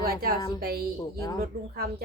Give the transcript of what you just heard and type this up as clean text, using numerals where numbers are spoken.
ว่าเจ้าสิไปยืมรถลุงคำ